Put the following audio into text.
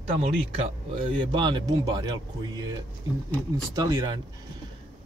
Tamo lika je Bane Bumbar, jel, koji je instaliran.